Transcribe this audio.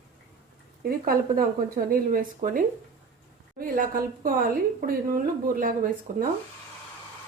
ఇది కలుపుదాం కొంచెం నీళ్ళు వేసుకొని ఇలా కలుపుకోవాలి. ఇప్పుడు ఈ నూనెలో బూరెలాగా వేసుకుందాం.